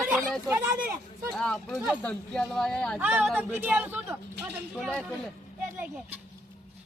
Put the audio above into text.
આ આપણું જો ધમકી આલવા આયા આજકાલના. ધમકી આલો, છોડ દો. છોલે છોલે. એટલે કે.